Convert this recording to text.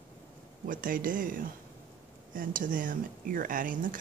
what they do. And to them, you're adding the